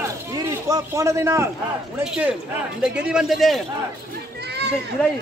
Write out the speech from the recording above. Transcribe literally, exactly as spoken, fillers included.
மீறி போ போனதினால் உனக்கு இந்த கதி வந்தது. இதை இதை.